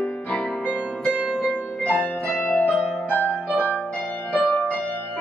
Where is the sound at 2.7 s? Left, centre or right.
Left.